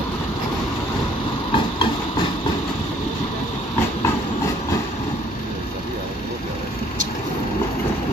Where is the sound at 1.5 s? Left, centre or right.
Centre.